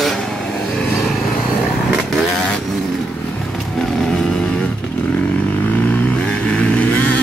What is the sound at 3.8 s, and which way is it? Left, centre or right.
Vehicle, centre.